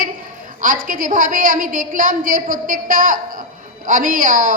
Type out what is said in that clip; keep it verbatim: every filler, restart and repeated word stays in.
আজকে যেভাবে আমি দেখলাম যে প্রত্যেকটা আমি।